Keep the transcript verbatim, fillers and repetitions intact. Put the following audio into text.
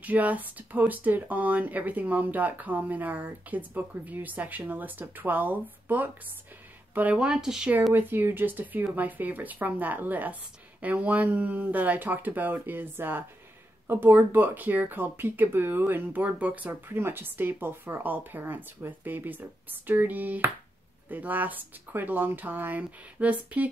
Just posted on everything mom dot com in our kids book review section a list of twelve books, but I wanted to share with you just a few of my favorites from that list. And one that I talked about is uh, a board book here called Peekaboo, and board books are pretty much a staple for all parents with babies. They're sturdy, they last quite a long time. This